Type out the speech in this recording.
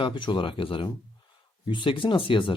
Çarpı 3 olarak yazarım. 108'i nasıl yazarım?